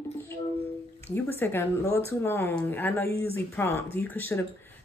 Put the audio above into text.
You was taking a little too long. I know you usually prompt. You should have.